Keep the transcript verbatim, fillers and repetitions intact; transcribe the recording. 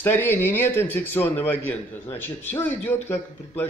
Старения нет инфекционного агента, значит, все идет как предположение.